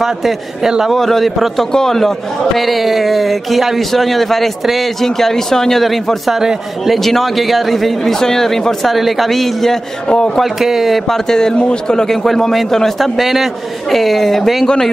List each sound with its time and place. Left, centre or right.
0.0 s a man's voice: centre
0.9 s a man's voice: centre
10.4 s a man's voice: centre
11.1 s a man's voice: centre
12.1 s a man's voice: centre